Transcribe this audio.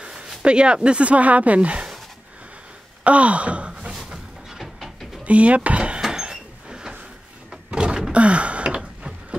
But yeah, this is what happened. Oh. Yep.